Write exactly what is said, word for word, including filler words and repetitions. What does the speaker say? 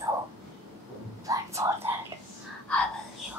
And for that I will